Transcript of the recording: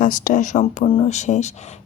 কাজটা সম্পূর্ণ শেষ।